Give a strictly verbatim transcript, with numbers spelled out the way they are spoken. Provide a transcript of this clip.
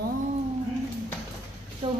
Cho.